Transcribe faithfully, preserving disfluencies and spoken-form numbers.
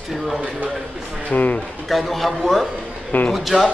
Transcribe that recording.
Stay around here. Hmm. Because I don't have work, no job.